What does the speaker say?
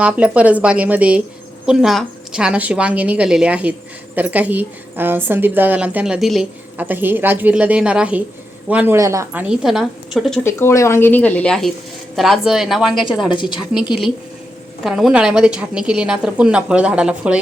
आपल्या परसबागेमध्ये पुन्हा छान असे वांगे निघालेले आहेत. तर काही संदीप दादाला त्यांना दिले, आता हे राजवीरला देणार आहे वानोळ्याला. आणि इथं ना छोटे छोटे कोवळे वांगे निघालेले आहेत. तर आज आहे ना वांग्याच्या झाडाची छाटणी केली, कारण उन्हाळ्यामध्ये छाटणी केली ना तर पुन्हा फळ झाडाला फळं.